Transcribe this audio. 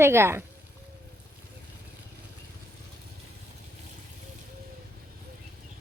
গা।